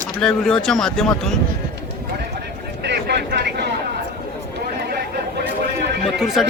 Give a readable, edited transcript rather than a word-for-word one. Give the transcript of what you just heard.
आपल्या व्हिडिओच्या माध्यमातून. मथुरसाठी.